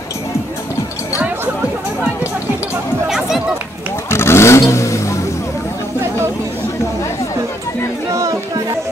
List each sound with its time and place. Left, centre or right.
3.1 s chatter: centre
4.1 s vehicle: left
8.1 s music: right